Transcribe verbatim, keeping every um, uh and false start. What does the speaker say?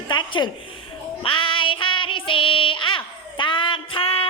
แตกชึง ไปท่าที่สี่อ้าวกางขา